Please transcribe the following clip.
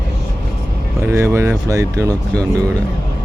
പഴയ പഴയ ഫ്ലൈറ്റുകളൊക്കെ ഉണ്ട് ഇവിടെ.